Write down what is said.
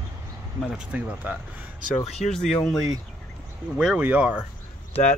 I might have to think about that. So here's the only where we are. That